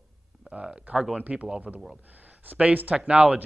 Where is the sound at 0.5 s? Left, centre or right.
Right.